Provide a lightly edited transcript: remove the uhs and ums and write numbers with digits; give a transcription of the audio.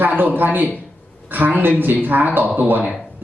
ค่าโน่นค่านี่ครั้งหนึ่งสินค้าต่อตัวเนี่ย